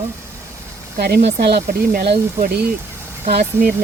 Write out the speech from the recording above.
கறி மசாலா பொடி, மிளகு பொடி, காஷ்மீர்.